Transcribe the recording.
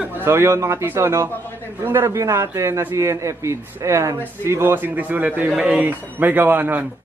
So yun mga tito, no? Yung na-review natin na CNF Feeds, ayan, si Bossing Rizul, ito yung may gawa nun.